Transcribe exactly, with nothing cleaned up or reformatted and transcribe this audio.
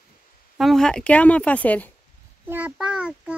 Vamos a, ¿qué vamos a hacer? La vaca.